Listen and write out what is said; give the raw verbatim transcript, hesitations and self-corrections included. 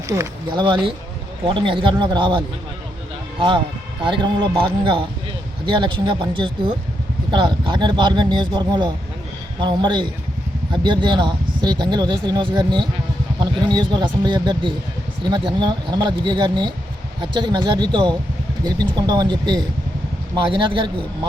గెలవాలి, కూటమి అధికారంలోకి రావాలి. ఆ కార్యక్రమంలో భాగంగా అదే లక్ష్యంగా పనిచేస్తూ ఇక్కడ కాకినాడ పార్లమెంట్ నియోజకవర్గంలో మన ఉమ్మడి అభ్యర్థి అయిన శ్రీ తంగెళ్ల ఉదయ్ శ్రీనివాస్ గారిని, మన తుని నియోజకవర్గ అసెంబ్లీ అభ్యర్థి శ్రీమతి యనమల యనమల దివ్య గారిని అత్యధిక మెజారిటీతో గెలిపించుకుంటామని చెప్పి మా అధినేత గారికి మా.